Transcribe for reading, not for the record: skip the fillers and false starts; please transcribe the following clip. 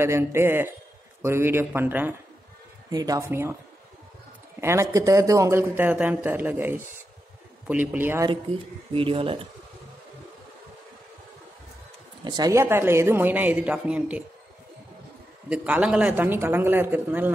அதுன்ட்டு ஒரு வீடியோ பண்ணுறேன். இது டாஃப்னியா எனக்கு தெரியுது, உங்களுக்கு தெரியுதான்னு தெரில கைஸ். புள்ளி புள்ளியாக இருக்குது வீடியோவில், சரியாக தெரில எது மொயினா எது டாஃப்னியான்ட்டு. இது கலங்கலாக, தண்ணி கலங்கலாக இருக்கிறதுனால.